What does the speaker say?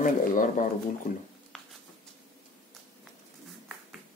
الأربع رجول كلهم.